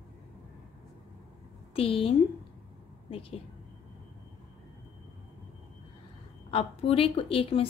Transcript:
3। देखिए अब पूरे को एक में।